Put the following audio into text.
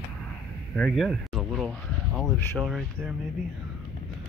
Very good. There's a little olive shell right there, maybe.